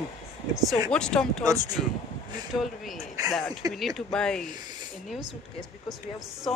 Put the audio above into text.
So what Tom told me, you told me that we need to buy a new suitcase because we have so